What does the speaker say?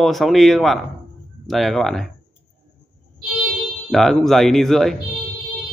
6 ly các bạn ạ. Đây là các bạn này. Đấy, cũng dày ly rưỡi.